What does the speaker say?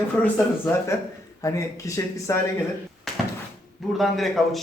Vurursanız zaten hani kişi etkisi hale gelir. Buradan direkt avuç.